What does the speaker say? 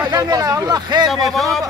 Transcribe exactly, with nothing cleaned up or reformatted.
Sen elə Allah xeyir versin.